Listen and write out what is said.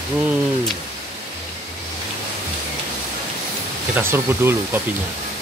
Kita seruput dulu kopinya.